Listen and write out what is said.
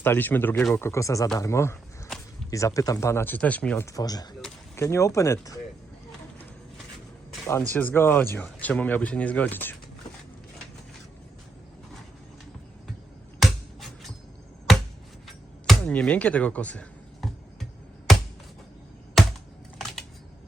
Dostaliśmy drugiego kokosa za darmo i zapytam pana, czy też mi otworzy. Can you open it? Pan się zgodził. Czemu miałby się nie zgodzić? Nie miękkie te kokosy.